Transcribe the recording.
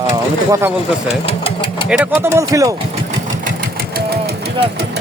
উনি তো কথা বলতেছে। এটা কত বলছিল?